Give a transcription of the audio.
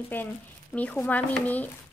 เป็นมิคุมะมินิ